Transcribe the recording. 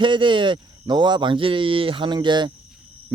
최대의 노화 방지하는 게.